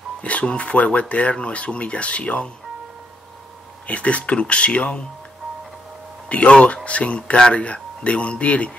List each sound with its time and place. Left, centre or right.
0.2 s speech: left
3.8 s speech: left
6.2 s speech: left